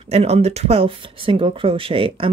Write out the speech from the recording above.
And on the 12th single crochet, I'm